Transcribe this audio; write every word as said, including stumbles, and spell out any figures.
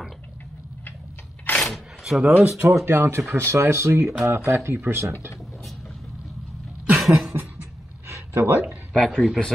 So those torque down to precisely uh, factory percent. The what? Factory percent.